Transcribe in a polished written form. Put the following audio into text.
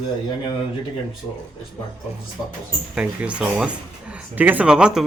Young and energetic and so smart for this purpose. Thank you so much. ঠিক আছে বাবা, তুমি।